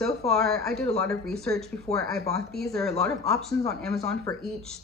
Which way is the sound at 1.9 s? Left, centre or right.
Left.